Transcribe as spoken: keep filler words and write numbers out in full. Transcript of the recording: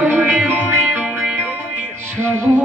সাগর।